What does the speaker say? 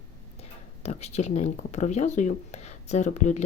Так, щільненько пров'язую. Це роблю для